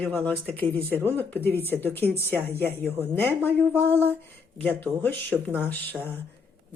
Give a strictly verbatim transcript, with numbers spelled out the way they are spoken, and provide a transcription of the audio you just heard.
Малювала ось такий візерунок. Подивіться, до кінця я його не малювала для того, щоб наша